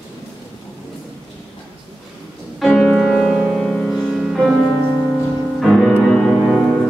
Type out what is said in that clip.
(no speech)